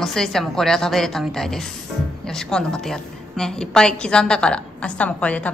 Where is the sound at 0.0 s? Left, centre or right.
Centre.